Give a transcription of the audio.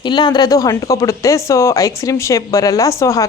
ಇಲ್ಲ ಅಂದರೆ ಅದು ಅಂಟ್ಕೊಬಿಡುತ್ತೆ. So ice cream shape ಬರಲ್ಲ. ಸೊ.